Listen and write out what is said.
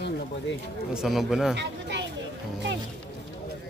95 না?